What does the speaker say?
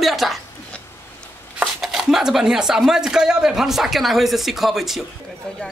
बेटा मज बढ़िया सा मज कह अबे भनसा केना होइ से सिखबै छियौ।